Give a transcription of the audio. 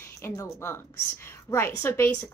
In the lungs. Right, so basically,